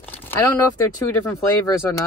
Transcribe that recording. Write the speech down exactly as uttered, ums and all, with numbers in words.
I don't know if they're two different flavors or not.